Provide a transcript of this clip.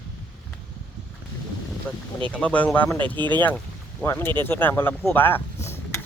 มื้อนี้ก็มาเบิ่งว่ามันได้ที่หรือยัง ว่ามันสิได้ซดน้ำบ่ล่ะครูบา